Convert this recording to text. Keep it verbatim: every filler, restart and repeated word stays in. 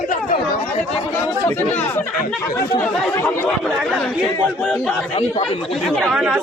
আপনি পাবেন।